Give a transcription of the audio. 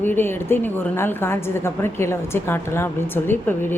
Video எடுத்து இன்றைக்கி ஒரு நாள் காய்ஞ்சதுக்கப்புறம் கீழே வச்சு காட்டலாம் அப்படின்னு சொல்லி இப்போ வீடியோ.